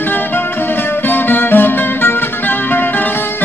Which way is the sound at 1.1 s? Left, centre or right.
Left.